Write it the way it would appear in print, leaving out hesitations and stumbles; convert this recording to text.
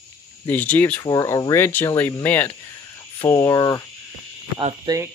These Jeeps were originally meant for, I think,